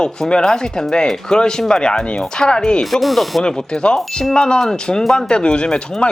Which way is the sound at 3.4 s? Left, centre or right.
Centre.